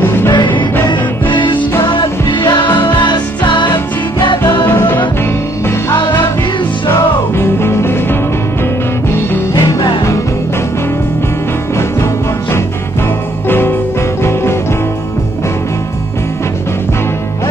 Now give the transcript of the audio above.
Maybe this could be our last time together. I love you so. Hey man, I don't want you to go.